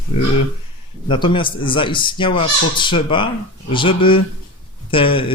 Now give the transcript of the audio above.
Natomiast zaistniała potrzeba, żeby te